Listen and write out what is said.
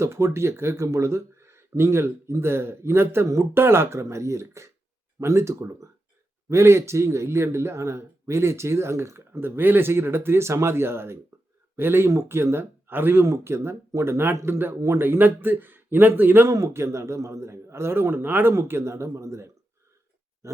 போட்டியை கேட்கும் பொழுது நீங்கள் இந்த இனத்தை முட்டாளாக்குற மாதிரியே இருக்குது. மன்னித்துக் கொள்ளுங்க. வேலையை செய்யுங்க, இல்லைன்னு இல்லை. ஆனால் வேலையை செய்து அங்கே அந்த வேலை செய்கிற இடத்திலேயே சமாதி ஆகாதீங்க. வேலையும் முக்கியம்தான், அறிவும் முக்கியம்தான், உங்களோட நாட்டின் உங்களோட இனமும் முக்கியம்தான் மறந்துடாங்க. அதை விட உங்களோட நாடும் முக்கியம்தான் மறந்துடாங்க.